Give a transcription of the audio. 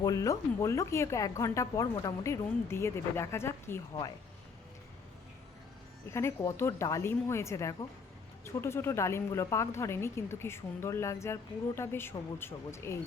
বললো কি 1 ঘন্টা পর মোটামুটি রুম দিয়ে দেবে, দেখা যাক কি হয়। এখানে কত ডালিম হয়েছে দেখো, ছোট ছোট ডালিমগুলো পাক ধরেনি কিন্তু কি সুন্দর লাগছে, আর পুরোটা বেশ সবুজ সবুজ। এই।